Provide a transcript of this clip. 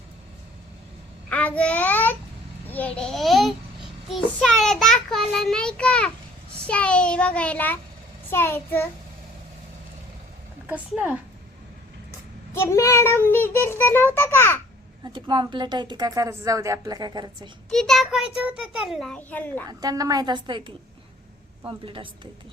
अगं येडे, ती शाळा दाखवायला नाही का, शाळे बघायला शाळेचं. कसलं? ते मॅडमनी दिलं नव्हतं का? ती पॉम्पलेट आहे ती. काय करायचं, जाऊ दे, आपलं काय करायचंय. ती दाखवायचं होतं त्यांना, ह्यांना. त्यांना माहित असतंय, ती पॉम्पलेट असतंय ती.